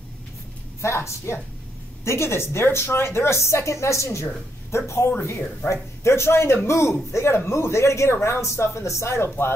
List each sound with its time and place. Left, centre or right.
0.7 s a woman's voice: left
3.3 s a woman's voice: left